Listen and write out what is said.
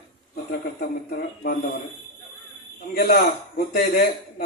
ಪತ್ರಕರ್ತ ಮಿತ್ರ ಬಾಂಧವರೇ, ನಮಗೆಲ್ಲ ಗೊತ್ತೇ ಇದೆ.